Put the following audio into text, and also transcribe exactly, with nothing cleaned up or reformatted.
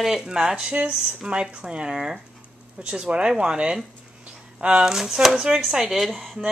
It matches my planner, which is what I wanted. Um, so I was very excited. And then